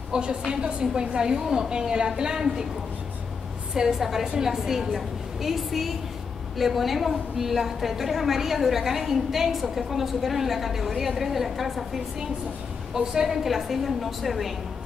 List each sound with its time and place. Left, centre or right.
0.1 s a woman's voice: right
3.7 s a woman's voice: centre
12.9 s a woman's voice: centre